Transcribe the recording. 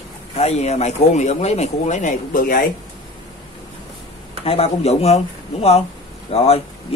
Thay vì mày khuôn thì ông lấy mày khuôn lấy này cũng được vậy, hai ba công dụng không, đúng không? Rồi.